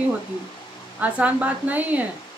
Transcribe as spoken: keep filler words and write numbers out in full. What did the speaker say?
होती, आसान बात नहीं है।